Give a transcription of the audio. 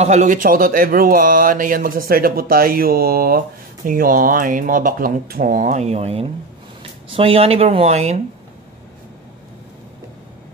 Kalugit, shout out everyone. Ayan, magsa-start na po tayo. Ayan, mga baklang to. Ayan. So, ayan, everyone.